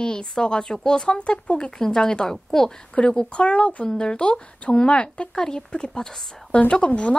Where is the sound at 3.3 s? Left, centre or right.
Left.